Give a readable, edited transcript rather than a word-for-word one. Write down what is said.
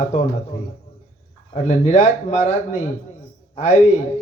થતો નથી. એટલે નિરાત મહારાજની આવી.